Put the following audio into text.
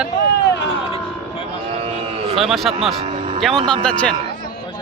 6 মাস 7 মাস। কেমন দাম চাচ্ছেন?